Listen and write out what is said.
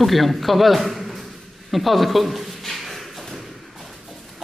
Guck hier, komm weiter. Ein paar Sekunden.